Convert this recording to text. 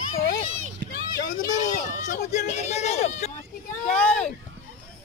Go in the middle! Someone get in the middle! Go!